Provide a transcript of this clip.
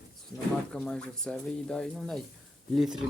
Свиноматка майже все виїдає, ну в неї літрів.